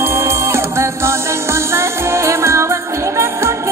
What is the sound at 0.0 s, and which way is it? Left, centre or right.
Music, right.